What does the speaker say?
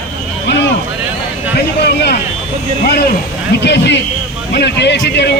మనము సంఘీభావంగా వారు విచ్చేసి మన జేఏసీ.